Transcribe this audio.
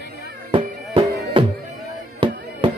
(no speech)